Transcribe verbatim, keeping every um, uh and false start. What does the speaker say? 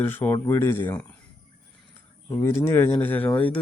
ഒരു short video ചെയ്യണം. വിരിഞ്ഞ് കഴിഞ്ഞതിന് ശേഷം ഇത്.